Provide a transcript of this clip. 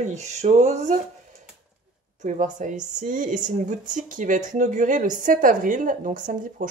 Chose. Vous pouvez voir ça ici. Et c'est une boutique qui va être inaugurée le 7 avril, donc samedi prochain.